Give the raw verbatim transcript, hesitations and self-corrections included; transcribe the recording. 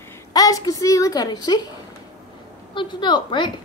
As you can see, look at it, see? Looks dope, right?